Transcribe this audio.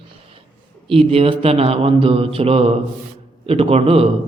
ಈ ದೇವಸ್ಥಾನ ಒಂದು ಚಲೋ ಇಟ್ಟುಕೊಂಡು.